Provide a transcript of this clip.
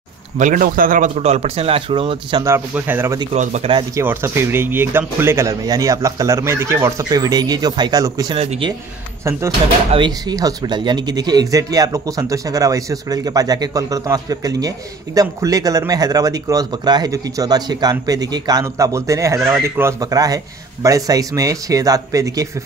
Welcome to Hyderabad को toll person. आज video में शानदार आपको हैदराबादी क्रॉस बकरा है। देखिए व्हाट्सएप पे वीडियो भी एकदम खुले कलर में, यानी आप लोग कलर में देखिए व्हाट्सएप पे वीडियो भी। जो भाई का लोकेशन है देखिए संतोष नगर अवैसी हॉस्पिटल, यानी कि देखिए एग्जैक्टली आप लोग को संतोष नगर अवैसी हॉस्पिटल के पास जाके कॉल करो तो आप कर लेंगे। एकदम खुले कलर में हैदराबादी क्रॉस बकरा है जो कि 14-6 कान पे, देखिए कान उतना बोलते नहीं, हैदराबादी क्रॉस बकरा है, बड़े साइज में है, 6 दांत पे देखिए।